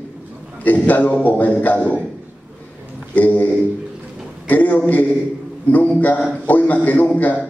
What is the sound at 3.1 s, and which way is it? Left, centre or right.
A man's voice, left.